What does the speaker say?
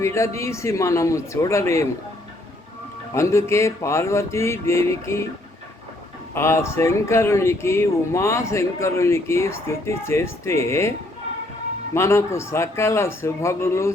విడదీసి మనము చూడలేము. అందుకే పార్వతీదేవికి, ఆ శంకరునికి, ఉమాశంకరునికి స్తుతి చేస్తే మనకు సకల శుభములు.